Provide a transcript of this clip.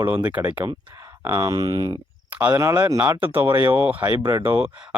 வந்து கிடைக்கும். அதனால் நாட்டு துவரையோ ஹைப்ரிட்டோ.